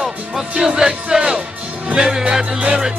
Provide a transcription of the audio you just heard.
My skills excel. Lyric after lyric.